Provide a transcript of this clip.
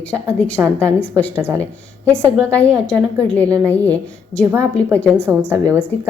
अधिक शांत आणि स्पष्ट झाले. हे सगळं काही अचानक घडलेलं नाही आहे. जेव्हा आपली पचनसंस्था व्यवस्थित.